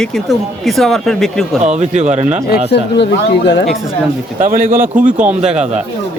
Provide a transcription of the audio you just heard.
কিন্তু কিছু আবার ফের বিক্রি করে। ও, বিক্রি করেন না? আচ্ছা। এক্সেস গুলো বিক্রি করে। এক্সেস গুলো বিক্রি। তারপরে এগুলো খুবই কম দেখা যায়।